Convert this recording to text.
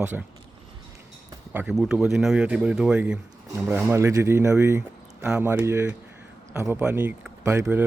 હશે. બાકી બૂટો બધી નવી હતી, બધી ધોવાઈ ગઈ. હમણાં લીધી હતી નવી. આ મારી એ, આ પપ્પાની, ભાઈ પહેરે.